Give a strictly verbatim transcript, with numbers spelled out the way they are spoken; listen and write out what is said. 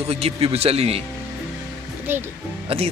ꯑꯩꯈꯣꯏ ꯒꯤꯐ ꯄꯤꯕ ꯆꯠꯂꯤꯅꯤ। ꯑꯇꯩꯗꯤ? ꯑꯇꯩ।